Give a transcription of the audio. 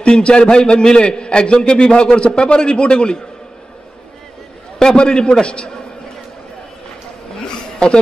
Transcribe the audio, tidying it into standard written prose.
3-4 ভাই মিলে একজনকে বিবাহ করেছে। পেপারের রিপোর্ট, এগুলি পেপারের রিপোর্ট আসছে। অতএব।